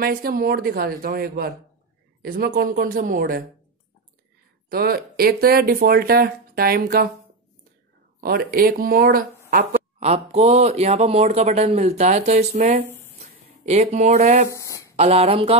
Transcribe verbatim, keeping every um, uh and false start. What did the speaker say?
मैं इसके मोड दिखा देता हूँ एक बार, इसमें कौन कौन से मोड है। तो एक तो ये डिफॉल्ट है टाइम का, और एक मोड आपको आपको यहाँ पर मोड का बटन मिलता है। तो इसमें एक मोड है अलार्म का।